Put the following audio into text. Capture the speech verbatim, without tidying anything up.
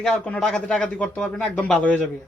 আর কোনো ডাকাতি টাকাতি করতে পারবি না, একদম ভালো হয়ে যাবে।